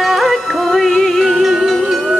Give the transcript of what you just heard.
句。